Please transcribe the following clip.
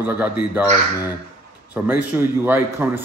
I got these dogs, man. So make sure you like, comment,